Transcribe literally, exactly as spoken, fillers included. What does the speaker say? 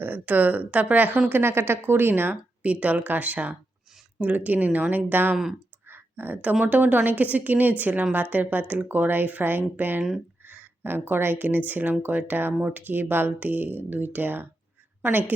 তো তারপর এখন কেনাকাটা করি না, পিতল কাঁসা এগুলো কিনি না, অনেক দাম। তো মোটামুটি অনেক কিছু কিনেছিলাম, ভাতের পাতিল, কড়াই, ফ্রাইং প্যান, কড়াই কিনেছিলাম কয়টা, মটকি, বালতি দুইটা, অনেক।